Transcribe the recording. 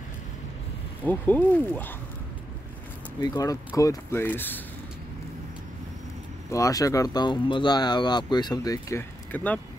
ओहो, we got a good place. तो आशा करता हूँ मज़ा आया होगा आपको ये सब देख के। कितना।